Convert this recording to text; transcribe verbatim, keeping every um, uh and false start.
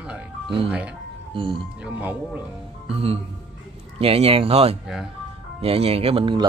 Rồi Ừ. khỏe. Ừ. Vô mủ rồi. Ừ. Nhẹ nhàng thôi. Dạ. Nhẹ nhàng cái mình.